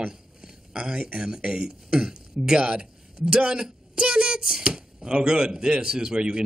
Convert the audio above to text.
I am a god. Done. Damn it! Oh, good. This is where you